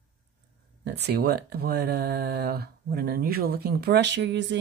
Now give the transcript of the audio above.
Let's see what an unusual looking brush you're using.